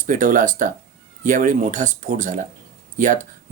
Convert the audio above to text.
पेटवला असता यावेळी मोठा स्फोट झाला. यात.